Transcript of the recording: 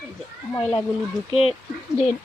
ময়লাগুলো ঢুকে।